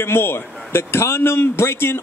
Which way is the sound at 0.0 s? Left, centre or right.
Left.